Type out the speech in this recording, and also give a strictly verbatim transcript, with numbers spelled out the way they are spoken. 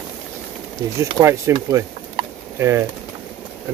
It's just quite simply uh,